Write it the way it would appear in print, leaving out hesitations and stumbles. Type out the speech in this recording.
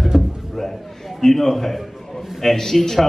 Right. You know her. And she traveled.